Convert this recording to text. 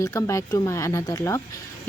Welcome back to my another vlog.